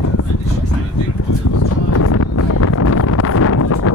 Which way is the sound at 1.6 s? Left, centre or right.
Left.